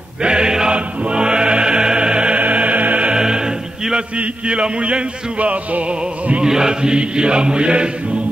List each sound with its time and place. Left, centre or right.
0.2 s chant: right
0.7 s music: right
2.4 s music: right
3.1 s choir: centre
4.2 s music: right
6.4 s chant: centre